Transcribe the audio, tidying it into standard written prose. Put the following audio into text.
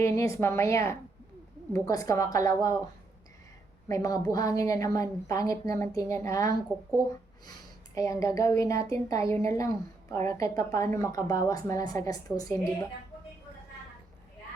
Linis mamaya, bukas ka makalawa. May mga buhangin na naman, pangit naman tingnan ang kuko. Kaya ang gagawin natin, tayo na lang para kahit papaano makabawas man lang sa gastusin, di ba?